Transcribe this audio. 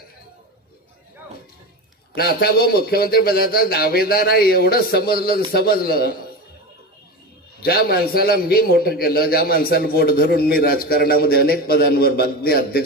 नाथाभाऊ मुख्यमंत्री पदाचा दावेदार आहे एवढं समजलं. ज्या माणसाला मी मोठं केलं, ज्या माणसाला बोट धरून मी राजकारणामध्ये अनेक पदांवर अगदी अध्यक्ष.